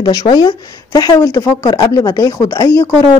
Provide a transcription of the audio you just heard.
شوية، فحاول تفكر قبل ما تاخد أي قرار.